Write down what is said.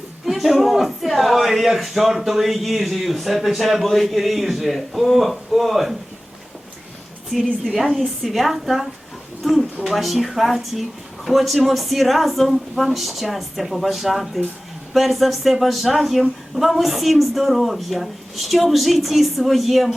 Спішуся. Ой, як з чортової їжі, все пече, болить і ріже. О, ой. В ці різдвяні свята тут, у вашій хаті, хочемо всі разом вам щастя побажати. Перш за все бажаєм вам усім здоров'я, щоб в житті своєму.